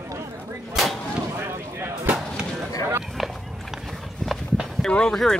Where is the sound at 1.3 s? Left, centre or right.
Right.